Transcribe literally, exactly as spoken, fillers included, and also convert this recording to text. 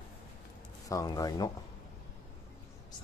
さんがいの。